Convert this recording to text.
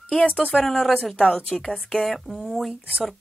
Y estos fueron los resultados, chicas. Quedé muy sorprendida.